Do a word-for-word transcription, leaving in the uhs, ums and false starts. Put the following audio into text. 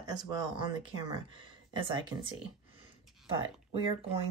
As well on the camera as I can see. But we are going